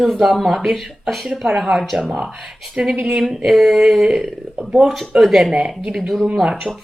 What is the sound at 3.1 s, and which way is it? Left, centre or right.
Speech, centre.